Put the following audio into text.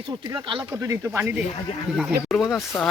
तिकडे काला करतो, देतो पाणी दे. बघा.